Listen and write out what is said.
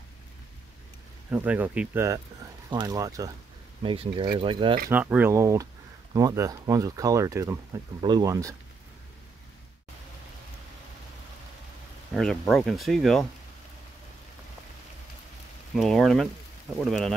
I don't think I'll keep that. I find lots of mason jars like that. It's not real old. I want the ones with color to them, like the blue ones. There's a broken seagull. Little ornament. That would have been a